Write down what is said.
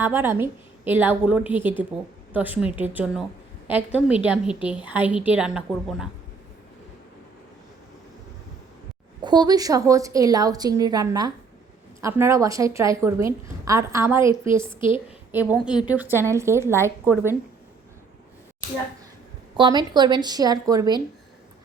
আবার আমি এই লাউগুলো ঢেকে দেবো 10 মিনিটের জন্য, একদম মিডিয়াম হিটে, হাই হিটে রান্না করব না। খুবই সহজ এই লাউ চিংড়ি রান্না, আপনারা বাসায় ট্রাই করবেন। আর আমার এই পেজকে এবং ইউটিউব চ্যানেলকে লাইক করবেন, কমেন্ট করবেন, শেয়ার করবেন।